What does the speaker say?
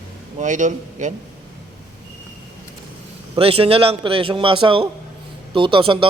Mga idol, yan. Presyo niya lang, presyong masa oh. 2,000.